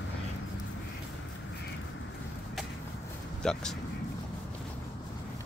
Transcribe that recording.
Ducks.